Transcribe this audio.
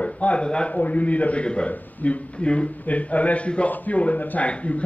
Either that or you need a bigger boat. Unless you've got fuel in the tank, you